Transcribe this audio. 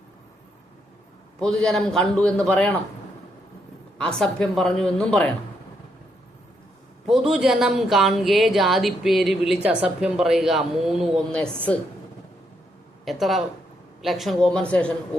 പൊതുജനം കണ്ടു എന്ന് പറയണം, അസഭ്യം പറഞ്ഞു എന്നും പറയണം. പൊതുജനം കാൺകെ ജാതിപ്പേര് വിളിച്ച് അസഭ്യം പറയുക, 31S. എത്ര ലക്ഷം കോമ്പൻസേഷൻ?